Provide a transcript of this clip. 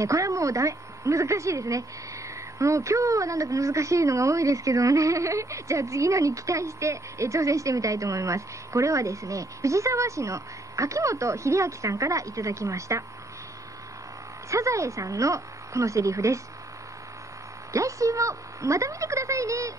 これはもうダメ。難しいですね。もう今日はなんだか難しいのが多いですけどもね。じゃあ次のに期待して挑戦してみたいと思います。これはですね、藤沢市の秋元秀明さんからいただきました。サザエさんのこのセリフです。来週もまた見てくださいね。